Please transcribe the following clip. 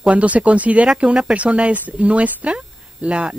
Cuando se considera que una persona es nuestra, la